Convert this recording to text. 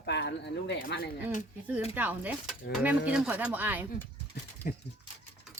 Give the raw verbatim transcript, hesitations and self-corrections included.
ปลาอันลูกแหล่มาเนี่ย อืมสิซื้อน้ำเจ้าหั่นเด้แม่มากินน้ำข่อยกันบ่อาย